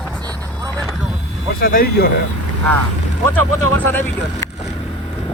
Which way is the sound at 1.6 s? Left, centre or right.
Left.